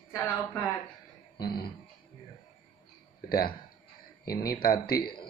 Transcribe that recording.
Salah obat. Sudah. Ini tadi.